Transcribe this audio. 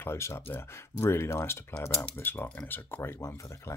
Close up there. Really nice to play about with this lock, and it's a great one for the collection.